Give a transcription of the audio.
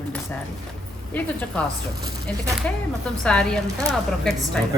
శారీ. ఇది కొంచెం కాస్ట్ ఉంటుంది, ఎందుకంటే మొత్తం శారీ అంతా బ్రొకెట్ స్టైల్.